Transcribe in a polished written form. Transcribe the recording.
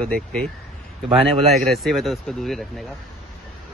देख के ही। तो भाई ने बोला एग्रेसिव है तो उसको दूरी रखने का।